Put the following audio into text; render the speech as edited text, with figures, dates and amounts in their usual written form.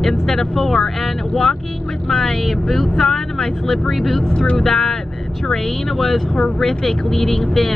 instead of 4, and walking with my boots on, my slippery boots through that terrain was horrific leading Finn.